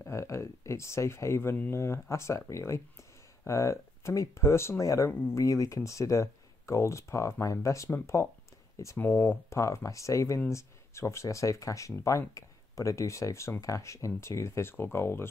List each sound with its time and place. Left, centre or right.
0.0 s speech: left
8.9 s speech: left
9.5 s speech: left